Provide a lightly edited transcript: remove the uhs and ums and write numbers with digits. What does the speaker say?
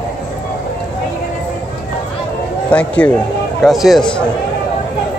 Thank you. Gracias.